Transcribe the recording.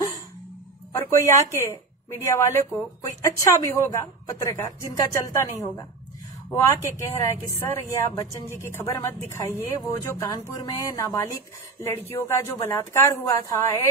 और कोई आके मीडिया वाले को, कोई अच्छा भी होगा पत्रकार जिनका चलता नहीं होगा, वो आके कह रहा है कि सर ये आप बच्चन जी की खबर मत दिखाइए, वो जो कानपुर में नाबालिग लड़कियों का जो बलात्कार हुआ था,